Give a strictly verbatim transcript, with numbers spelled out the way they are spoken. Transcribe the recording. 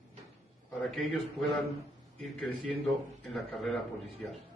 Para que ellos puedan ir creciendo en la carrera policial.